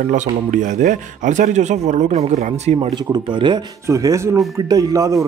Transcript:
சொல்ல முடியாது. Alzarri Joseph ஓரளவுக்கு நமக்கு ரன்ஸையும் அடிச்சு கொடுப்பாரு. ஸோ ஹேசல்வுட் கிட்ட இல்லாத ஒரு